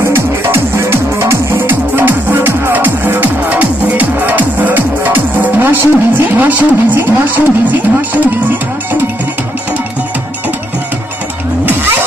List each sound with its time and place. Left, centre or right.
0.1 s music: right